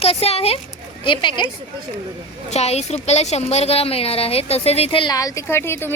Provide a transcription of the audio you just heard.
कसे आहे हे पॅकेट? 40 रुपयाला 100 ग्राम येणार आहे. तसेच इथे लाल तिखट ही तुम्ही.